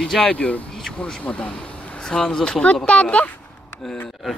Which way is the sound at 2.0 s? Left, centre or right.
Centre.